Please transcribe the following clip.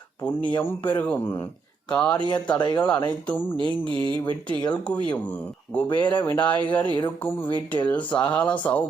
புண்ணியம் பெருகும். காரிய தடைகள் அனைத்தும் நீங்கி வெற்றிகள் குவியும். குபேர விநாயகர் இருக்கும் வீட்டில் சகல.